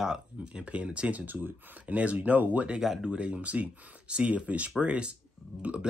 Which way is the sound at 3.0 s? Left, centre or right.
Right.